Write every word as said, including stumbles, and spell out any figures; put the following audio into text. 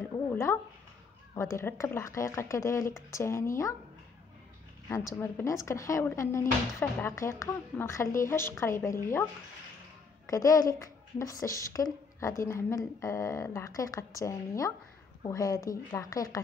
الأولى، وغادي نركب العقيقة كذلك الثانية. هانتوما البنات كنحاول انني ندفع العقيقة ما نخليهاش قريبه ليا. كذلك نفس الشكل غادي نعمل آه العقيقة الثانية، وهذه العقيقة.